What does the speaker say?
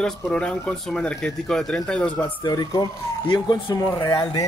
Por hora, un consumo energético de 32 watts teórico y un consumo real de